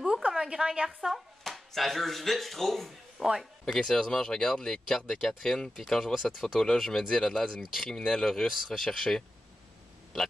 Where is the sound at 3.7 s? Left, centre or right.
Centre.